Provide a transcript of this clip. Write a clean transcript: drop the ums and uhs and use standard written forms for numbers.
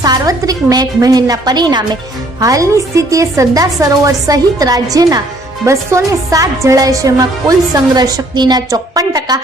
સાર્વત્રિક મેઘમહેરના પરિણામે હાલની સ્થિતિએ સરદાર સરોવર સહિત રાજ્યના 207 જળાશયોમાં કુલ સંગ્રહ શક્તિના 54%